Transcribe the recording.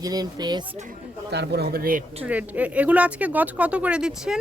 Green paste, তারপরে হবে red. Red. এগুলো আজকে গজ কত করে দিচ্ছেন?